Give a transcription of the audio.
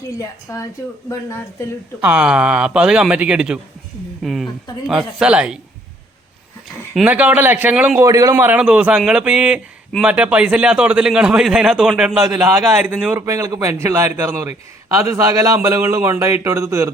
ഇല്ല, കാശ് ഭണ്ണാരത്തിലിട്ടു. ആ, അപ്പൊ അത് കമ്മിറ്റിക്ക് അടിച്ചു. അസലായി. ഇന്നൊക്കെ അവിടെ ലക്ഷങ്ങളും കോടികളും പറയണ ദിവസം. നിങ്ങളിപ്പോ ഈ മറ്റേ പൈസ ഇല്ലാത്ത ഓടത്തിൽ നിങ്ങളുടെ പൈസ അതിനകത്ത് കൊണ്ടുണ്ടാവില്ല. ആകെ 1500 റുപ്യ നിങ്ങൾക്ക് പെൻഷൻ, 1600. അത് സകല അമ്പലങ്ങളിലും കൊണ്ടുപോയി ഇട്ടുകൊടുത്ത് തീർത്തു.